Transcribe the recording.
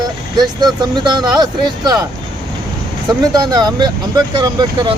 ದೇಶದ ಸಂವಿಧಾನ ಶ್ರೇಷ್ಠ ಸಂವಿಧಾನ. ಅಂಬೇಡ್ಕರ್ ಅಂಬೇಡ್ಕರ್.